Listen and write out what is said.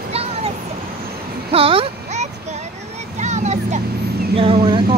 Dollar store. Huh? Let's go to the dollar store. No, we're not going.